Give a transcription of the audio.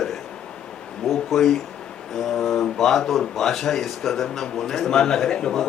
वो कोई बात और भाषा इस कदर ना बोले, इस्तेमाल ना करें, लोगों।